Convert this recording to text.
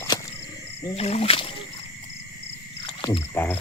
ปลา